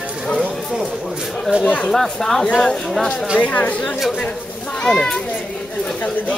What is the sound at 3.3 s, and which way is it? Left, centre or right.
Speech, left.